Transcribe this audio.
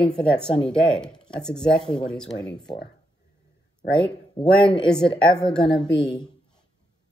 For that sunny day. That's exactly what he's waiting for, right? When is it ever going to be?